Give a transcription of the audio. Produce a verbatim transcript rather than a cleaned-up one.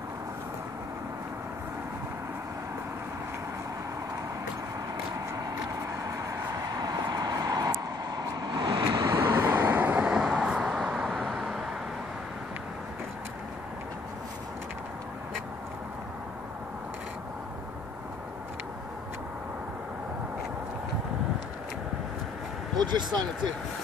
Hold your sign it too.